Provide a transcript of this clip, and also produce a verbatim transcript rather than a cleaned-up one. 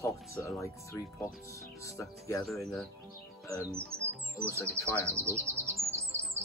Pots that are like three pots stuck together in a um, almost like a triangle.